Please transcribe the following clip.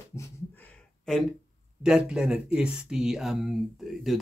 And that planet is the